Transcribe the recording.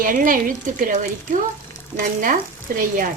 எண்ணெய் இழுத்துக்கிற வரைக்கும் நல்லா ஃப்ரை ஆகும்.